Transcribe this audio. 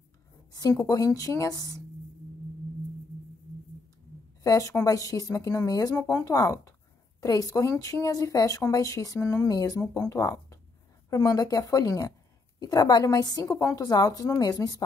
5 correntinhas. Fecho com baixíssimo aqui no mesmo ponto alto. 3 correntinhas e fecho com baixíssimo no mesmo ponto alto. Formando aqui a folhinha. E trabalho mais 5 pontos altos no mesmo espaço.